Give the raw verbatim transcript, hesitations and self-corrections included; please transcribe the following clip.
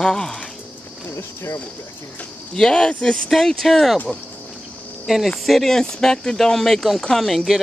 Ah. Man, it's terrible back here. Yes, it stay terrible. And the city inspector don't make them come and get.